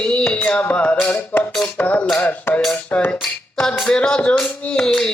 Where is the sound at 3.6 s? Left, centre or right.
Centre.